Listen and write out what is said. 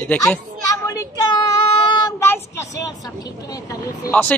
देखें। अस्सलाम वालेकुम गाइस, कैसे हैं सब? ठीक है, खैरियत से? ਅਸੀਂ।